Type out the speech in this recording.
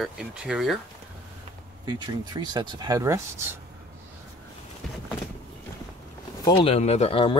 Interior featuring three sets of headrests, fold down leather armrest.